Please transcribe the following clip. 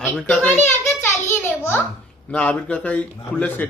আবির কাকাই আগে চালিয়ে নেব। না, আবির কাকাই খুলে।